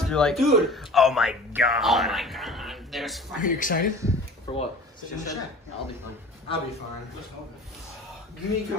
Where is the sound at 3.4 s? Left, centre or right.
Left.